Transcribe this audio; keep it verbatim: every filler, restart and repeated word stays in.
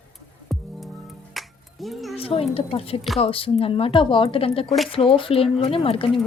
So ఇంత పర్ఫెక్ట్గా వస్తుందన్నమాట. వాటర్ అంతా కూడా స్లో ఫ్లేమ్లోనే మరగనివ్వాలి.